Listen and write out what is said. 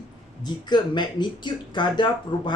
Jika magnitud kadar perubahan.